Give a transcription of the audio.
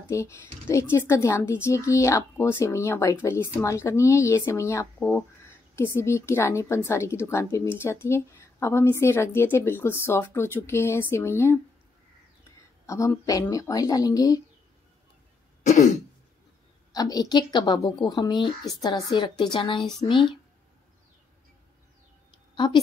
तो एक चीज़ का ध्यान दीजिए कि आपको सेवइयाँ वाइट वाली इस्तेमाल करनी है। ये सेवइयाँ आपको किसी भी किराने पंसारी की दुकान पे मिल जाती है। अब हम इसे रख दिए थे, बिल्कुल सॉफ्ट हो चुके हैं सेवइयाँ। अब हम पैन में ऑयल डालेंगे। अब एक एक कबाबों को हमें इस तरह से रखते जाना है इसमें। आप।